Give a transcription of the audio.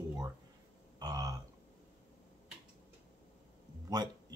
For what